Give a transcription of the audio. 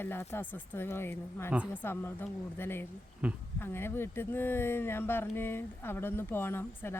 വല്ലാത്ത അസ്വസ്ഥതകളായിരുന്നു, മാനസിക സമ്മർദ്ദം കൂടുതലായിരുന്നു. അങ്ങനെ വീട്ടിൽ നിന്ന് ഞാൻ പറഞ്ഞ് അവിടെ ഒന്ന് പോകണം.